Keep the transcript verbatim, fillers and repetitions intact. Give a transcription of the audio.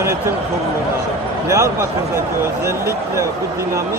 Yönetim Kurulu'na, Diyarbakır'daki özellikle bu dinamik.